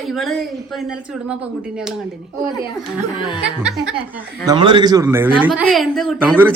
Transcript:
ഇവള് ഇപ്പൊ ഇന്നലെ ചൂടുമ്പോ പെൺകുട്ടീനെ എല്ലാം കണ്ടിനി. നമ്മളൊരു ചൂടുണ്ടായി. നമുക്ക് എന്ത് കുട്ടികളും. നമുക്കൊരു.